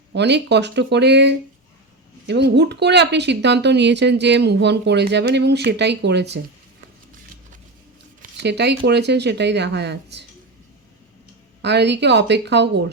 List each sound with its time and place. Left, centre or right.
0.1 s speech: right
8.2 s speech: right
11.6 s speech: right